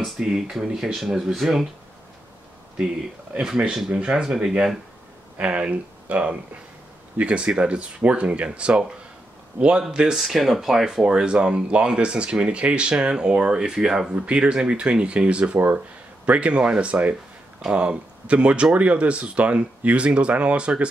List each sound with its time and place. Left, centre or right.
0.2 s speech: centre
3.3 s speech: centre
14.1 s speech: right